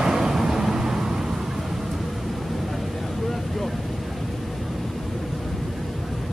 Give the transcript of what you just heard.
(no speech)